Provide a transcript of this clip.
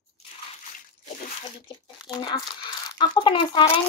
Jadi bisa dicepetin. Aku penasaran.